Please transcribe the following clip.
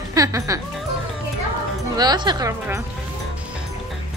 Dat was een grappige.